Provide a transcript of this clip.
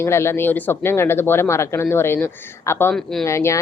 കാര്യങ്ങളെല്ലാം നീ ഒരു സ്വപ്നം കണ്ടതുപോലെ മറക്കണം എന്ന് പറയുന്നു. അപ്പം ഞാൻ.